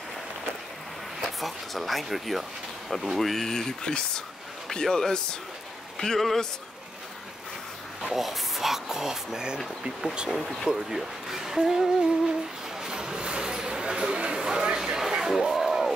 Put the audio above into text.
Fuck, there's a line already. Adoi, please. PLS. PLS. Oh, fuck off, man. The people, so many people already. Wow.